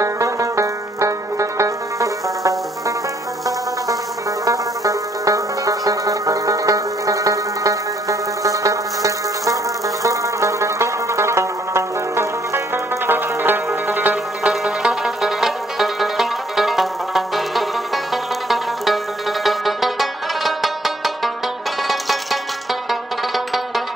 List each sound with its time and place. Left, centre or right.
0.0 s banjo: right
4.5 s music: right
14.5 s music: centre